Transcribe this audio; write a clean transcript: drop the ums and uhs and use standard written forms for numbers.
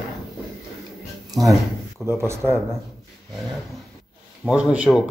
А, куда поставить, да? Понятно. Можно еще.